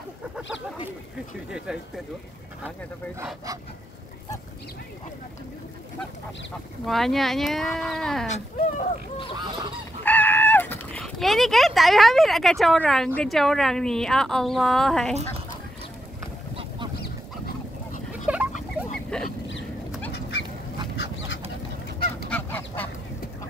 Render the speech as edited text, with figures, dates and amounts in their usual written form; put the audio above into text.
Dia excited tu. Tangan sampai ni. Banyaknya. Yang ni kan tak habis-habis nak kacau orang, kejar orang ni. Ah, Allah.